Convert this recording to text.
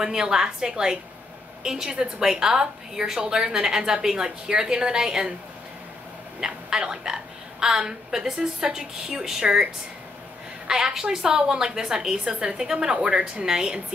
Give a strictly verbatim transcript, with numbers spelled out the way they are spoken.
When the elastic like inches its way up your shoulder and then it ends up being like here at the end of the night, and no, I don't like that. Um, but this is such a cute shirt. I actually saw one like this on ASOS that I think I'm gonna order tonight and see.